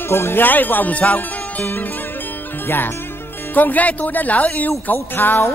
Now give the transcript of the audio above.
Con gái của ông sao? Dạ, con gái tôi đã lỡ yêu cậu Thảo.